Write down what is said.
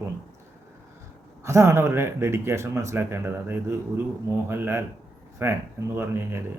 അതാണ് അവരുടെ ഡെഡിക്കേഷൻ മനസ്സിലാക്കേണ്ടത്. അതായത് ഒരു മോഹൻലാൽ ഫാൻ എന്ന് പറഞ്ഞു കഴിഞ്ഞാൽ.